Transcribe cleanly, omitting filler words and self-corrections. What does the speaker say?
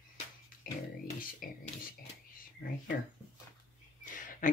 Aries, Aries, Aries, right here. I